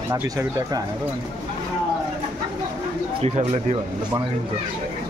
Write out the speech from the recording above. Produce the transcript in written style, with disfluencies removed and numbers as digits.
नापिसापी ट्याक्क हानेर अनि प्रिफ्याबलाई दियो भने त बनाइदिन्छ।